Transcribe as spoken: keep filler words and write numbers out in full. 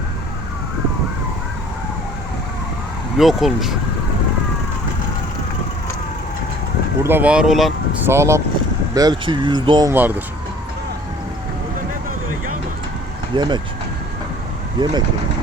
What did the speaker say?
Yok olmuş. Burada var olan sağlam belki yüzde on vardır. Yemek. Yemek yemek.